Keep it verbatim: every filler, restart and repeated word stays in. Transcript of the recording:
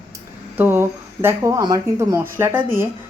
তো দেখো, আমার কিন্তু মশলাটা দিয়ে।